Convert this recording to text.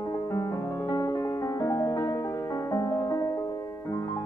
(no speech)